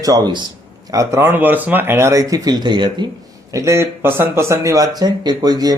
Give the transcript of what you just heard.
24, આ 3 વર્ષમાં એનઆરઆઈથી ફિલ થઈ હતી. એટલે પસંદ પસંદની વાત છે કે કોઈ જે.